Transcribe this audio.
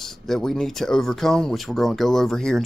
That we need to overcome, which we're going to go over here in